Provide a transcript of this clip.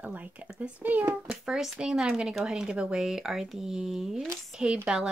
like this video. The first thing that I'm going to go ahead and give away are these Kaibella